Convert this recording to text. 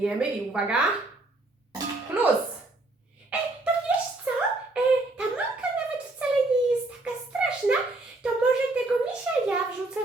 I uwaga, plus! To wiesz co? Ta mąka nawet wcale nie jest taka straszna. To może tego misia ja wrzucę.